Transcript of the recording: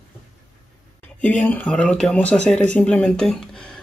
Y bien, ahora lo que vamos a hacer es simplemente